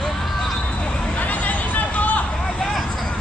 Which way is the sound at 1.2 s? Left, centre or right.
Left.